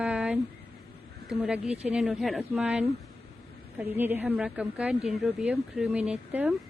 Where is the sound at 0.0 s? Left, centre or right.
Centre.